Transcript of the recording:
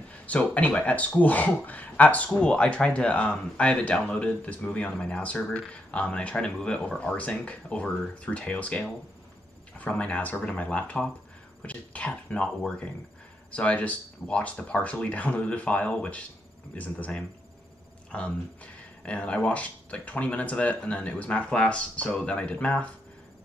So anyway, at school, I tried to, I have it downloaded this movie onto my NAS server, and I tried to move it over rsync, over through Tailscale from my NAS server to my laptop, which it kept not working. So I just watched the partially downloaded file, which isn't the same. And I watched like 20 minutes of it, and then it was math class, so then I did math.